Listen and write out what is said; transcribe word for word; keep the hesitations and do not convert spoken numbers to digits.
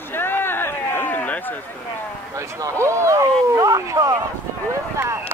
That was a nice ass pass. Nice knock. Ooh! Who is that?